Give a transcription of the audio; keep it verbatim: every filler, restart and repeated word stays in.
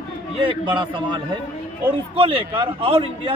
ये एक बड़ा सवाल है। और उसको लेकर ऑल इंडिया।